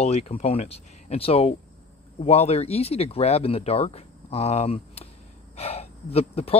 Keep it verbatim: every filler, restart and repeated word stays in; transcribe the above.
Components. And so while they're easy to grab in the dark, um, the, the problem